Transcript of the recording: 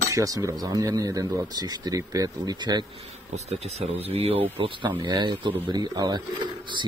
Já jsem vybral záměrně 1, 2, 3, 4, 5 uliček, v podstatě se rozvíjou, plot tam je, je to dobrý, ale